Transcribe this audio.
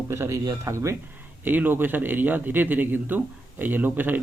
Pressure area থাকবে। এই low pressure area ধীরে ধীরে কিন্তু এই যে লো প্রেশার।